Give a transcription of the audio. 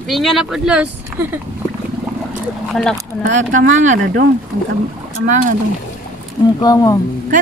Pinga na pudlos. Malak ko na. Ah, kamanga na dong. Kamanga dong. Ang mo.